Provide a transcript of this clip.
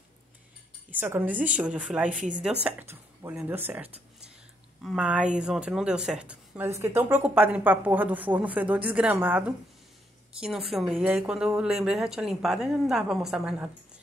E só que eu não desisti. Hoje eu fui lá e fiz e deu certo. O bolinho deu certo. Mas ontem não deu certo. Mas eu fiquei tão preocupada em limpar a porra do forno, fedor desgramado, que não filmei. E aí quando eu lembrei, já tinha limpado e não dava pra mostrar mais nada.